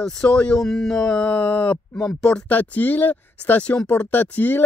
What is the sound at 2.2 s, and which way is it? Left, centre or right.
Speech, centre.